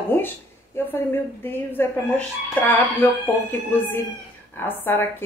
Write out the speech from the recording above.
Alguns. E eu falei, meu Deus, é pra mostrar pro meu povo que inclusive a Sarah.